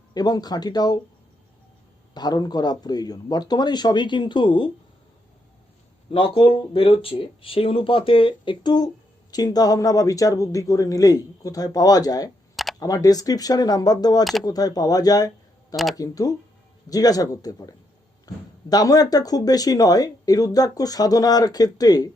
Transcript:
এবং খাঁটিটাও ধারণ করা প্রয়োজন। বর্তমানে সবই কিন্তু নকল বেরোচ্ছে, সেই অনুপাতে একটু চিন্তাভাবনা বা বিচার বুদ্ধি করে নিলেই কোথায় পাওয়া যায়, আমার ডেসক্রিপশানে নাম্বার দেওয়া আছে, কোথায় পাওয়া যায় তারা কিন্তু জিজ্ঞাসা করতে পারেন। দামও একটা খুব বেশি নয়। এই রুদ্রাক্ষ সাধনার ক্ষেত্রে।